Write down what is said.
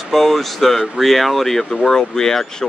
Expose the reality of the world we actually